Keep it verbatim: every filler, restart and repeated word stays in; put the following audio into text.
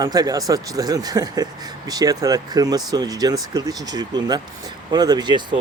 Antalya Asatçıların bir şey atarak kırması sonucu canı sıkıldığı için çocukluğundan ona da bir jest oldu.